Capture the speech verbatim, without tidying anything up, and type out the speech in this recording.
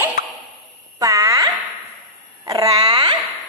Pa, ra.